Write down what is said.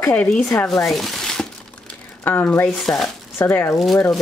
Okay, these have like lace up, so they're a little